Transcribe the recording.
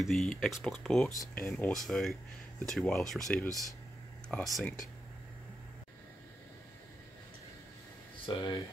The Xbox ports and also the two wireless receivers are synced. So